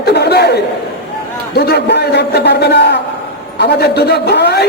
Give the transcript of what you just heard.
পারবে? দুদক ভাই ধরতে পারবে না। আমাদের দুদক ভাই।